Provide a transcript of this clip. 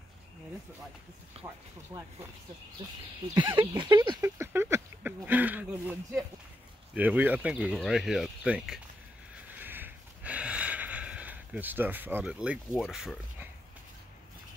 Yeah, this is part for black folks. We're gonna go legit. Yeah, I think we were right here, I think. Good stuff out at Lake Waterford.